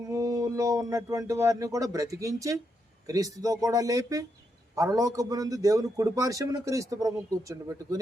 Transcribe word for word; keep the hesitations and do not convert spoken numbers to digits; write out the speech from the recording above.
ఉన్నటువంటి వారిని కూడా బ్రతికించి క్రీస్తుతో కూడా లేపి పరలోకమునందు దేవుని కుడిపార్శ్వమున క్రీస్తు ప్రభు కూర్చుండబెట్టుకుని.